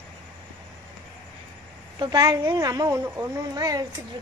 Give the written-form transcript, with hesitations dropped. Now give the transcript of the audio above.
இப்போ பாருங்க, எங்கள் அம்மா ஒன்று ஒன்று ஒன்றா எடுத்துட்டு.